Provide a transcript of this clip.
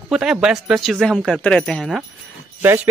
पता है best best चीज़ें हम करते रहते हैं ना, बेस्ट।